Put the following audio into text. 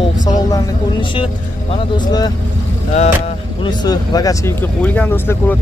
Salonlarning ko'rinishi mana do'stlar, bunisi bagajga yukka qo'yilgan do'stlar.